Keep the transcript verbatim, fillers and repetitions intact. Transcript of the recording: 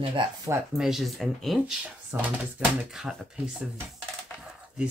Now that flap measures an inch, so I'm just going to cut a piece of this.